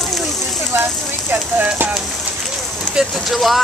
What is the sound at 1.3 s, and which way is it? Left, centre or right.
Speech, right.